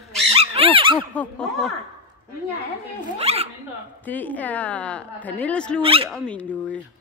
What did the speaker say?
Det er Pernilles Louis og min Louis.